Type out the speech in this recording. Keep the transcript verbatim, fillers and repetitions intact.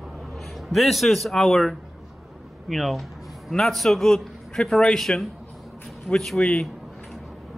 This is our, you know, not so good preparation, which we.